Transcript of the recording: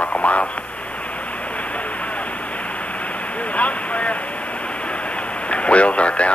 Nautical miles. Wheels are down.